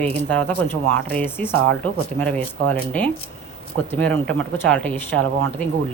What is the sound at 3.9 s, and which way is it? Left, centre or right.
Speech, centre.